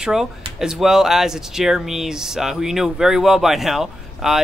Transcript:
As well as it's Jeremy's, who you know very well by now,